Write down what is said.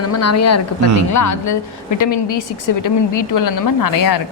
அந்த மாதிரி நிறையா இருக்குது பார்த்தீங்களா? அதில் vitamin B6, vitamin B12 அந்த மாதிரி நிறையா இருக்குது.